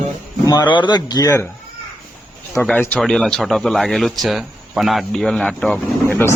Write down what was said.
મારો તો ઘેર. તો ગાઈસ, છ ડીએલ છ ટોપ તો લાગેલું જ છે, પણ આ ડીએલ ને આ ટોપ એટલું.